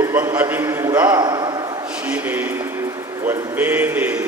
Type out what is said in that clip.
Babban abin lura shine wanne ne.